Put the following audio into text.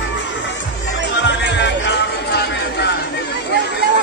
Number आलेल्या खेळाडूंचा अभिनंदन.